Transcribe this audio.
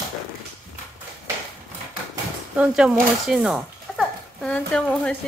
のんちゃんも欲しいの。のんちゃんも欲しい。